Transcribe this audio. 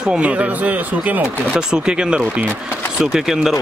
Form में होती है, सूखे में होती है। अच्छा, सूखे के अंदर होती हैं, सूखे के अंदर।